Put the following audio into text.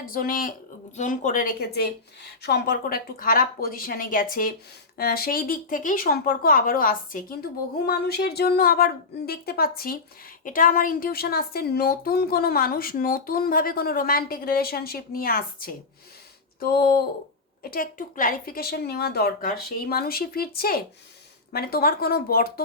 Zone করে রেখেছে, সম্পর্কটা একটু খারাপ পজিশনে গেছে, সেই দিক থেকেই সম্পর্ক আবারও আসছে। কিন্তু বহু মানুষের জন্য আবার দেখতে পাচ্ছি, এটা আমার ইনটিউশন আসছে, নতুন কোনো মানুষ নতুনভাবে কোনো রোম্যান্টিক রিলেশনশিপ নিয়ে আসছে। তো এটা একটু ক্লারিফিকেশন নেওয়া দরকার, সেই মানুষই ফিরছে, মানে তোমার কোনো বর্তমান।